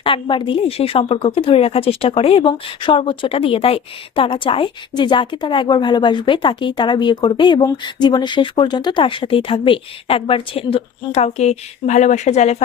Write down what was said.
একবার দিলে সেই সম্পর্ককে ধরে রাখার চেষ্টা করে এবং সর্বোচ্চটা দিয়ে দেয়। তারা চায় যে যাকে তারা একবার ভালোবাসবে তাকেই তারা বিয়ে করবে এবং জীবনের শেষ পর্যন্ত তার সাথেই থাকবে। একবার কাউকে ভালোবাসা জালে।